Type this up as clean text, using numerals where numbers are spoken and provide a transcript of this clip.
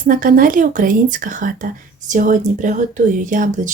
На каналі Українська хата. Сьогодні приготую яблучний.